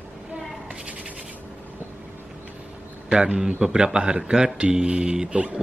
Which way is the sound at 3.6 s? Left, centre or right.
Centre.